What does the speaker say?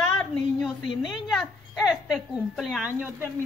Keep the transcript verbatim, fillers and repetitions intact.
Niños y niñas, este cumpleaños de mi